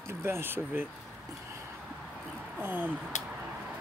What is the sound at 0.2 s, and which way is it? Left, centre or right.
Speech, right.